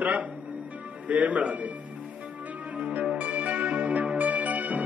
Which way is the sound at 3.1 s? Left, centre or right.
Right.